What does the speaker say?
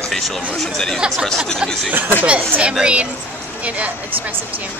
Facial emotions that he expresses through the music. Tambourine, in expressive tambourine.